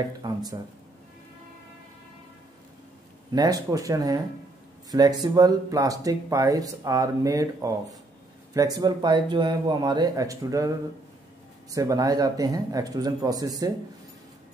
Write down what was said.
Answer. Next question है, flexible plastic pipes are made of. Flexible pipe जो है वो हमारे एक्सट्रूडर से बनाए जाते हैं, एक्सट्रूजन प्रोसेस से।